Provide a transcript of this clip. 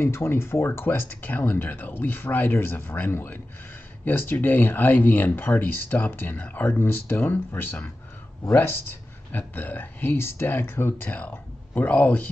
2024 Quest Calendar, the Leaf Riders of Wrenwood. Yesterday, Ivy and party stopped in Ardenstone for some rest at the Haystack Hotel. We're all